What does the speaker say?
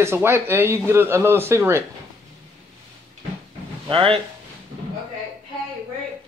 It's a wipe and you can get another cigarette. All right. Okay. Hey, where?